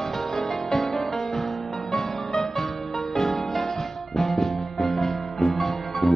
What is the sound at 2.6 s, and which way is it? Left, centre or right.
Music, centre.